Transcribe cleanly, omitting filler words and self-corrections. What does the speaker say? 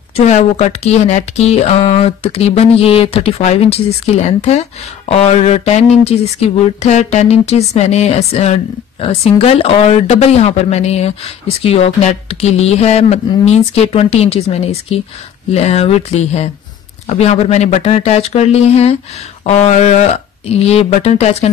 जो है वो कट की है नेट की। तकरीबन ये 35 इंचेस इसकी लेंथ है और 10 इंचेस इसकी विड्थ है। 10 इंचेस मैंने सिंगल और डबल यहाँ पर मैंने इसकी योक नेट की ली है, मींस के 20 इंचेस मैंने इसकी विड्थ ली है। अब यहाँ पर मैंने बटन अटैच कर लिए हैं और ये बटन अटैच करने।